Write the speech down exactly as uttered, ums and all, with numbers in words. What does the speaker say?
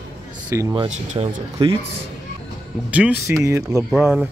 Seen much in terms of cleats. Do see LeBron.